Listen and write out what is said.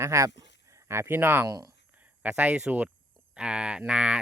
นะครับ พี่น้อง ก็ใส่สูตร นา